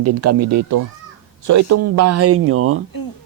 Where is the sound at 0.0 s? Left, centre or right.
Right.